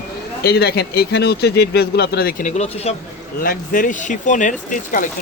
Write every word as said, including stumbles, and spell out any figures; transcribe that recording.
এই যে দেখেন, এখানে হচ্ছে যে ড্রেসগুলো আপনারা দেখছেন, এগুলো হচ্ছে সব লাক্সারি শিফনের স্টিচ কালেকশন।